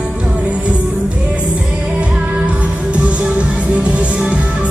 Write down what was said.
Glória resplandecerá. Tu jamais me deixarás.